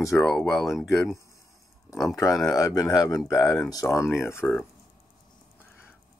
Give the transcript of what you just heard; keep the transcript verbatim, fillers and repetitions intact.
Things are all well and good. I'm trying to, I've been having bad insomnia for